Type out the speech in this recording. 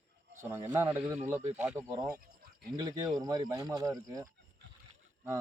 So நாங்கள் என்ன நடக்குதுன்னு உள்ளே போய் பார்க்க போகிறோம். எங்களுக்கே ஒரு மாதிரி பயமாக தான் இருக்குது.